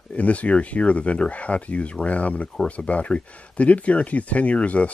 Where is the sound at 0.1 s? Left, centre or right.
Left.